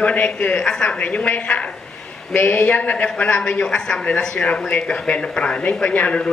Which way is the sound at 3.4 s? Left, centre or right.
Centre.